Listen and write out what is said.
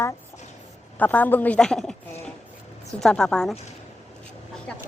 Papağan bulmuş da. Sultan papağanı.